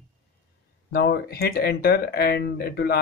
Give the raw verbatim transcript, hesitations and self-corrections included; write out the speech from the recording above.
Now hit enter and it will